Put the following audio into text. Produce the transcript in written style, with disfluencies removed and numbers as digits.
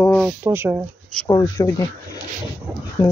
Теж школи сьогодні.